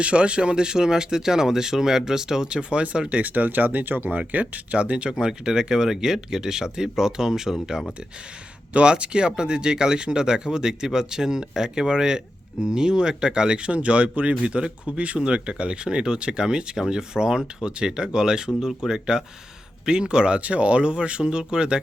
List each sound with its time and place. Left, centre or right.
0.0 s speech: right
3.1 s speech: right
4.3 s speech: right
5.1 s speech: centre
8.7 s speech: right